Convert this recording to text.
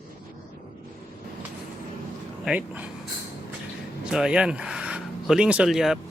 Right. So ayan, huling sulyap.